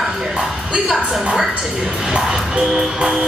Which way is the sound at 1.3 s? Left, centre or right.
Centre.